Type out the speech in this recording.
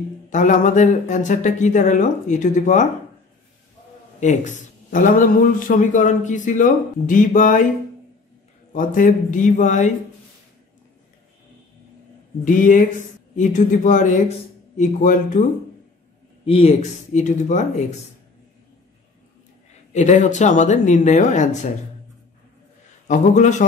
তাহলে আমাদের অ্যান্সারটা কি দাঁড়ালো? E to the power x. তাহলে আমাদের মূল সমীকরণ কি ছিল? ডি বাই, অতএব d by dx e to the power x equal to ex, e to the power x. এটাই হচ্ছে আমাদের নির্ণেয় অ্যান্সার। অঙ্কগুলো।